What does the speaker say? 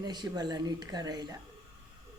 नशिबाला नीट करायला.